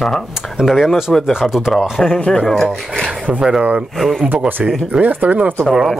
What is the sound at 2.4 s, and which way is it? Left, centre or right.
Speech, centre.